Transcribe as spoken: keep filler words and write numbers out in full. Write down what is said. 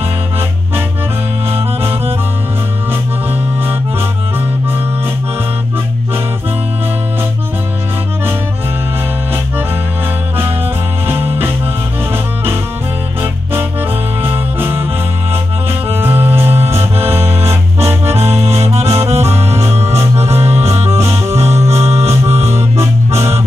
(no speech)